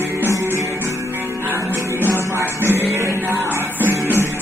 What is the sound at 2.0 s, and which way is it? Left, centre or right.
Music, right.